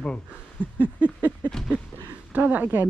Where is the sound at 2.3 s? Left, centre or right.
Right.